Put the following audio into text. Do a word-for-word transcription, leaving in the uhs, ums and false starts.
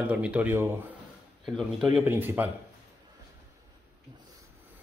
El dormitorio, el dormitorio principal.